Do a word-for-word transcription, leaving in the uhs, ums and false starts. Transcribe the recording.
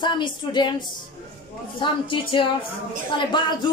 Some students, some teachers, তাহলে বা।